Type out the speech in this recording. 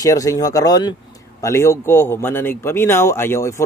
Share sa inyo karon. Palihog ko human na nig paminaw, ayaw.